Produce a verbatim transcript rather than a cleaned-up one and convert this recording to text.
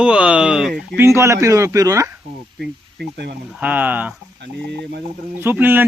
पिंकवाला पेरू पेरू ना? हो, pink pink Taiwan म्हणतात. हा. आणि माझ्या मित्रांनी स्वप्नील.